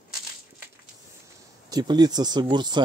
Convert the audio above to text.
Теплица с огурцами.